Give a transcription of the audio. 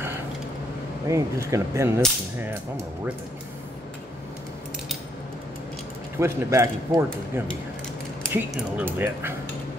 I ain't just gonna bend this in half. I'm gonna rip it. Twisting it back and forth is gonna be cheating a little bit.